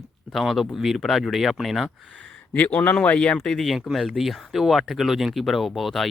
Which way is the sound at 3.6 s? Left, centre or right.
Centre.